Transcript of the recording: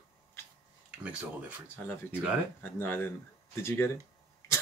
Makes the whole difference. I love you too. You got it? No, I didn't. Did you get it?